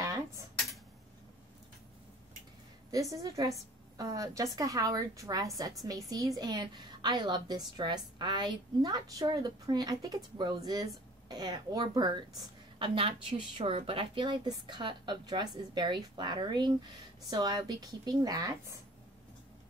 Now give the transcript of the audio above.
That. This is a dress, Jessica Howard dress at Macy's, and I love this dress. I'm not sure the print, I think it's roses or birds. I'm not too sure, but I feel like this cut of dress is very flattering, so I'll be keeping that.